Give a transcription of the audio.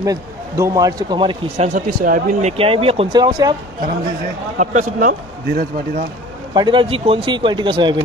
में 2 मार्च को हमारे किसान साथी सोयाबीन लेके आए भी है। कौन से गांव से आप? करमदी से। आपका शुभ नाम? धीरज पाटीदार। पाटीदार जी, कौन सी क्वालिटी का सोयाबीन?